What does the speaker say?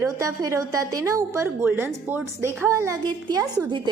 ફેરવતા ફેરવતા તેના ઉપર ગોલ્ડન સ્પોટ્સ દેખાવા લાગે ત્યાં સુધી.